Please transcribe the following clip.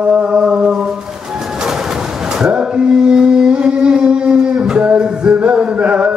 كيف دار الزمان معايا.